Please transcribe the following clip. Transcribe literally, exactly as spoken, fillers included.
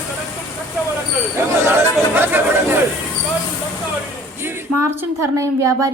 മാർച്ചും ധർണയും വ്യാപാരി.